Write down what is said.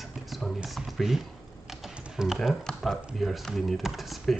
This one is 3, and then but we needed to space.